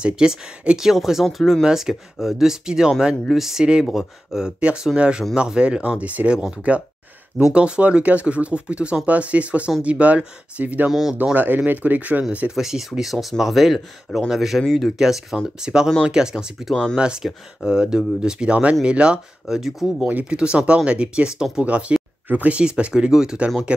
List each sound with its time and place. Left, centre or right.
0.0 s speech: centre
1.2 s speech: centre
1.6 s speech: centre; by 10.9 s right
10.9 s speech: centre
11.3 s speech: right
12.5 s speech: centre
15.0 s speech: centre
19.4 s speech: centre
20.1 s speech: right
20.3 s speech: right